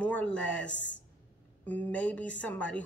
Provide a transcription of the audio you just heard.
More or less, maybe somebody